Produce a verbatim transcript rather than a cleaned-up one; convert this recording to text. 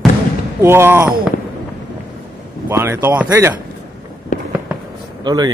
Wow. Quả này to thế nhỉ? Đâu lên.